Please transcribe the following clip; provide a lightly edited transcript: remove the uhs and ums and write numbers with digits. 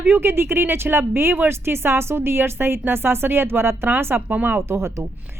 કે દીકરીને છેલ્લા 2 વર્ષથી સાસુ, દિયર સહિતના સાસરિયા દ્વારા ત્રાસ આપવામાં આવતો હતો.